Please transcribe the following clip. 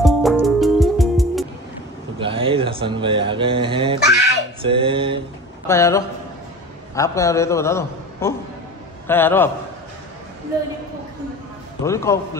तो गाइस हसन भाई आ गए हैं ट्यूशन से। कहाँ यारो आप, कहाँ यारो ये तो बता दो। कहाँ यारो आप? लॉलीपॉप। लॉलीपॉप।